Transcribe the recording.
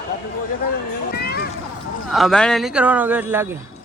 આ બાયણે નીકળવાનો ગેટ લાગે.